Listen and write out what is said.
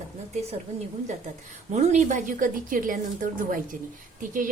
ना ते सर्व निघून जातात. म्हणून ही भाजी कधी चिरल्यानंतर धुवायची नाही. तिचे जे